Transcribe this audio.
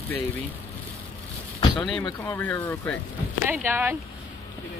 Baby. So Naima, come over here real quick. Hi, Don.